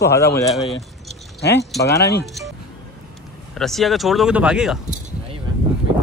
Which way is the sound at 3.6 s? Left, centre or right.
Centre.